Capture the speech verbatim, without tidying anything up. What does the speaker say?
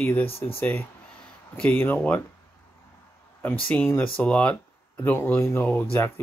This and say, okay, you know what? I'm seeing this a lot. I don't really know exactly.